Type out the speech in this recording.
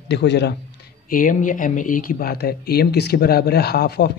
देखो जरा, AM या MA एक ही बात है। AM किसके बराबर है, हाफ ऑफ।